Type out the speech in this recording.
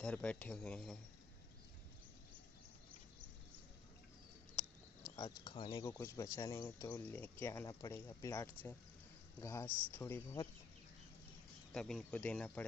इधर बैठे हुए हैं। आज खाने को कुछ बचा नहीं है तो लेके आना पड़ेगा प्लाट से घास थोड़ी बहुत, तब इनको देना पड़ेगा।